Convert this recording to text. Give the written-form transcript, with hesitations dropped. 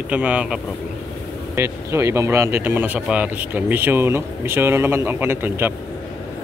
Ito mga kaprop. Ito, ibang branded naman ng sapatos ito. Mizuno. Mizuno naman ang kanito, Jap.